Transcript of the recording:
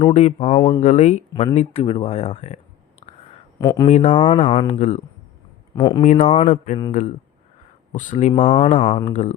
என்னுடைய பாவங்களை மன்னித்து விடுவாயாக. முஃமினான ஆண்கள், முஃமினான பெண்கள், முஸ்லிமான ஆண்கள்.